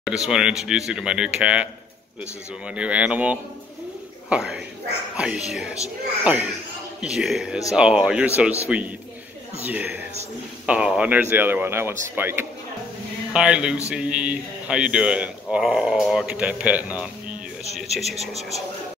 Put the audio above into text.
I just want to introduce you to my new cat. This is my new animal. Hi. Hi, yes. Hi, yes. Oh, you're so sweet. Yes. Oh, and there's the other one. That one's Spike. Hi, Lucy. How you doing? Oh, get that petting on. Yes, yes, yes, yes, yes, yes.